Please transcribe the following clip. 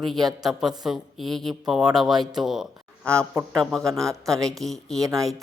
ಗುರುಯ ತಪಸ್ಸು ಹೇಗೆ ಪವಾಡವಾಯಿತು? ಆ ಪುಟ್ಟ ಮಗನ ತಲೆಗೆ ಏನಾಯಿತು?